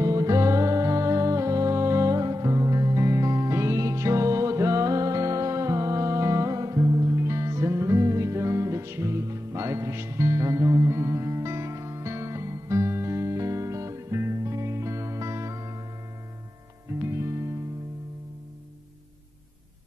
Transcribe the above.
Niciodată, niciodată să nu uităm de cei mai triști ca noi.